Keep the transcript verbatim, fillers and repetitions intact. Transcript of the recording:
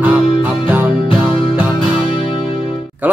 Up, up, down, down, down, up. Kalau